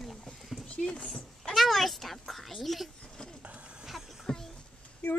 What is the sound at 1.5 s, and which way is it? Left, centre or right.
A child's voice, centre.